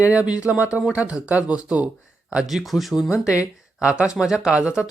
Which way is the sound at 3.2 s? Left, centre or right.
Centre.